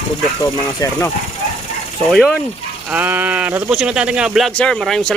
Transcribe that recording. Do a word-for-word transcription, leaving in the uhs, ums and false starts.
Produkto mga sir, no? So yun, uh, tatapusin na natin ang vlog, sir. Maraming salamat.